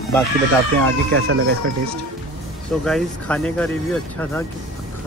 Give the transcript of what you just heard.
बाकी बताते हैं आगे कैसा लगा इसका test. So guys, खाने का रिव्यू अच्छा था।